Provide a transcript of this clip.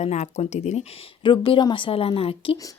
ಹಾಕ್ಕೊತಿದ್ದೀನಿ. ರುಬ್ಬಿರೋ ಮಸಾಲಾನ ಹಾಕಿ.